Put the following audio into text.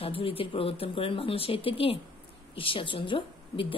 সাধুরীতির প্রবর্তন করেন বাংলা সাহিত্যে কে? ঈশ্বরচন্দ্র বিদ্যাসাগর।